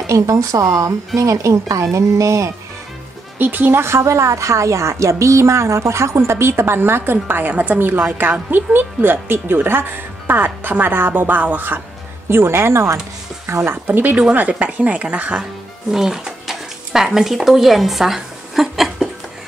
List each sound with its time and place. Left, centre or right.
0.0 s speech: right
3.3 s speech: right
3.8 s a woman's voice: right
12.3 s speech: right
14.6 s speech: right
15.9 s speech: centre